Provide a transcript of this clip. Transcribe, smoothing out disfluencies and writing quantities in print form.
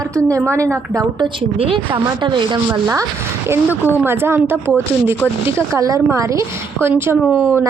మారుతుందేమో అని నాకు డౌట్ వచ్చింది టమాటా వేయడం వల్ల. ఎందుకు మజా అంతా పోతుంది, కొద్దిగా కలర్ మారి కొంచెము.